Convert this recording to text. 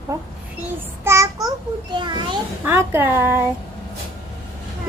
Fish दाखव कुठे आहे? हा काय?